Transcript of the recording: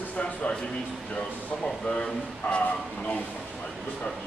Systems we are giving to girls, some of them are non-functional. You look at the